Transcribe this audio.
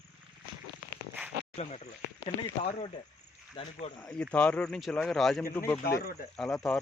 కిలోమీటర్లు కింద ఈ తారు రోడ్డే, దానికి కూడా. ఈ తారు రోడ్ నుంచి ఇలాగ రాజం టు బొబ్బిలి అలా తారు.